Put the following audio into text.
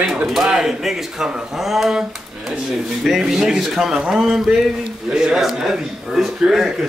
The body. Niggas coming home. Baby, niggas coming home, baby. Yeah, that's heavy. It's crazy because